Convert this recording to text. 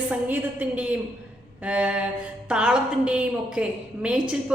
സംഗീതത്തിന്റെയും താളത്തിന്റെയും ഒക്കെ മേച്ചിൽ.